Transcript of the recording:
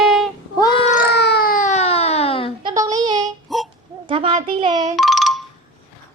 ဝါတုံတုံလေးရေဒါဘာသီးလဲ။